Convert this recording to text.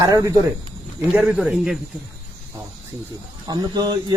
ভিতরে, ইন্ডিয়ার ভিতরে। ইন্ডিয়ার ভিতরে। ও, চিনছি। আমরা তো।